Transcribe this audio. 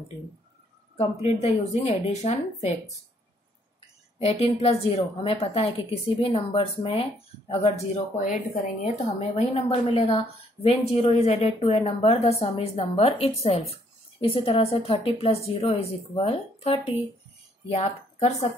Complete the using addition facts. 18 plus 0, हमें पता है कि किसी भी नंबर्स में अगर 0 को ऐड करेंगे तो हमें वही नंबर मिलेगा। When 0 is added to a number the sum is number itself. इसी तरह से 30 plus 0 is equal 30, ये आप कर सकते।